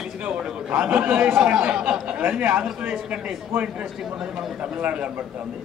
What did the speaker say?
ఆంధ్రప్రదేశ్ కంటే, రజనీ, ఆంధ్రప్రదేశ్ కంటే ఎక్కువ ఇంట్రెస్టింగ్ ఉన్నది మనకు తమిళనాడు కనబడుతుంది.